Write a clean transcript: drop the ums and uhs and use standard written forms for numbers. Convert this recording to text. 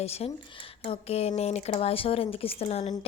Okay, నేను ఇక్కడ voice over ఎందుకు ఇస్తున్నానంటే.